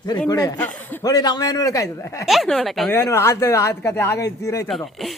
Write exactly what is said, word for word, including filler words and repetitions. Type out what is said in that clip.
ಸರಿ, ಕೊಡಿ ಕೊಡಿ, ನಮ್ಮೇನು ಮಾಡಕ್ಕಾಯ್ತದೆ? ಏನ್ ಮಾಡಕ್ಕಾಯ್ತದೆ? ನಾವೇನು ಆದ ಆದ ಕತೆ ಆಗೈತೆ, ತೀರೈತೆ ಅದು.